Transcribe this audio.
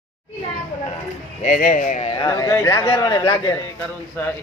Yeah. Okay. Vlogger mo na, vlogger. Karon sa.